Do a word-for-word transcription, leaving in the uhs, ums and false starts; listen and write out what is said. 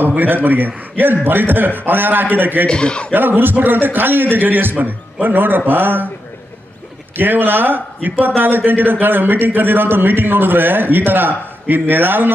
ಪುಣ್ಯಾತ್ಮನಿಗೆ ಏನ್ ಬರೀತಾರೆ, ಅವನ ಯಾರು ಹಾಕಿದ ಕೇಳ್ತಿದ್ದೆ, ಎಲ್ಲ ಗುರುಸ್ಬಿಟ್ರಂತೆ, ಖಾಲಿ ಇದೆ J D S ಮನೆ. ಬಂದು ನೋಡ್ರಪ್ಪ, ಕೇವಲ ಇಪ್ಪತ್ನಾಲ್ಕು ಗಂಟೆ ಮೀಟಿಂಗ್ ಕರೆದಿರೋಂಥ ಮೀಟಿಂಗ್ ನೋಡಿದ್ರೆ ಈ ತರ. ಇನ್ನೇನಾದ್ರು.